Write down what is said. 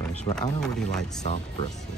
But I don't really like soft bristles.